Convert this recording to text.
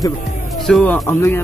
सो हम लोग यहाँ।